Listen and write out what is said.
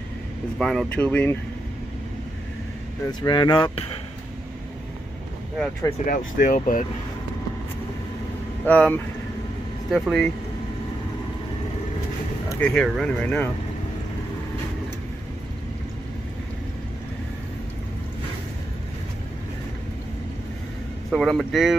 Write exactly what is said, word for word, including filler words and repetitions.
This vinyl tubing that's ran up. I gotta trace it out still, but um, it's definitely, I can hear it running right now. So what I'm gonna do